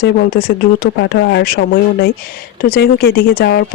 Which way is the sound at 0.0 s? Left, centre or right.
Left.